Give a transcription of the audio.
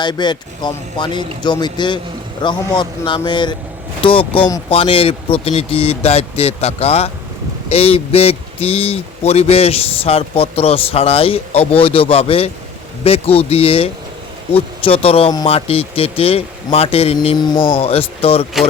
Private কোম্পানির জমিতে রহমত নামের তো কোম্পানির প্রতিনিধি দায়িত্বে থাকা এই ব্যক্তি পরিবেশ ছাড়পত্র ছাড়াই অবৈধভাবে বেকু দিয়ে উচ্চতর মাটি কেটে মাটির নিম্ন স্তর করে।